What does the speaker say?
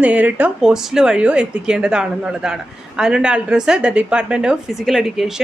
നേരിട്ടോ പോസ്റ്റിൽ വഴിയോ എത്തിക്കേണ്ടതാണെന്നുള്ളതാണ്. അതിനുള്ള address the Department of Physical Education.